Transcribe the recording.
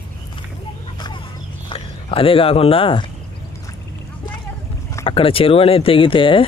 అదే కాకుండా అక్కడ చెరువు అనేది తెగితే.